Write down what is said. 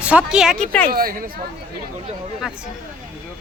সব কি একই প্রাইস? আচ্ছা।